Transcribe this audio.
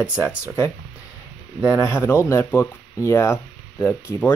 Headsets, okay? Then I have an old netbook. Yeah, the keyboard.